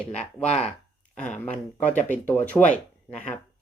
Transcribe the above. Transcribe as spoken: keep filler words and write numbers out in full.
แล้วว่าอ่ามันก็จะเป็นตัวช่วยนะครับ